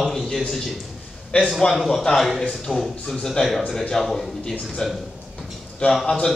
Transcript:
问你一件事情，S1 如果大于 S2，是不是代表这个家伙也一定是正的？对啊，啊正。